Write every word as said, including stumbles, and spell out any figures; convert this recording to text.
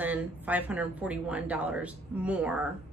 five hundred forty-one dollars more.